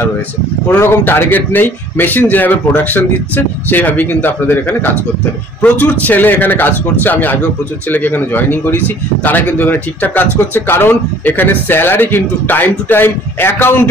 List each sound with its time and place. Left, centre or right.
0.7 s speech: left